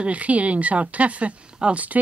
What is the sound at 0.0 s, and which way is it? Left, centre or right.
Speech, right.